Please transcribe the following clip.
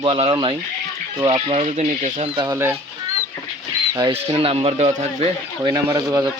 বলারও নাই। তো আপনারা যদি নিতে চান তাহলে স্ক্রিনে নাম্বার দেওয়া থাকবে, ওই নাম্বারে যোগাযোগ।